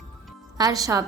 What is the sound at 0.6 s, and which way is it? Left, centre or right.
Speech, centre.